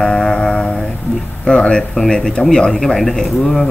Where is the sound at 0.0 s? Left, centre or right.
Centre.